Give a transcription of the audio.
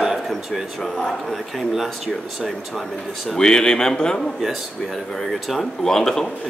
I've come to Israel, and I came last year at the same time in December. We remember? Yes, we had a very good time. Wonderful.